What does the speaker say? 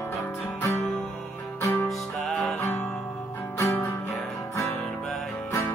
Waktumu selalu yang terbaik.